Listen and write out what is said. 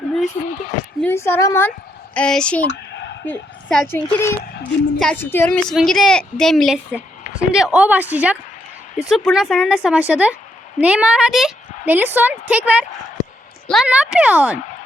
Luis Enrique, Luis Araman, Selçuk'unki değil. Selçuk diyorum, Yusuf'unki de Demilesi. Şimdi o başlayacak. Yusuf Bruno Fernandes'le başladı. Neymar hadi. Denilson tek ver. Lan ne yapıyorsun?